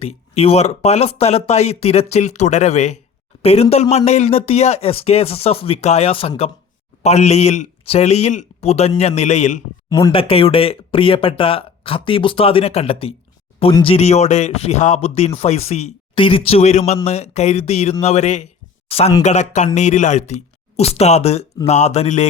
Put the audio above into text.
ഇവർ പല സ്ഥലത്തായി തിരച്ചിൽ തുടരവേ പെരിന്തൽമണ്ണയിൽ നിന്നെത്തിയ SKSSF Vikhaya സംഘം പള്ളിയിൽ ചെളിയിൽ പുതഞ്ഞ നിലയിൽ മുണ്ടക്കൈയുടെ പ്രിയപ്പെട്ട ഖത്തീബ് ഉസ്താദിനെ കണ്ടെത്തി. പുഞ്ചിരിയോടെ ഷിഹാബുദ്ദീൻ ഫൈസി തിരിച്ചു വരുമെന്ന് കരുതിയിരുന്നവരെ സങ്കടക്കണ്ണീരിലാഴ്ത്തി. ഉസ്താദ് നാഥനിലേക്ക്.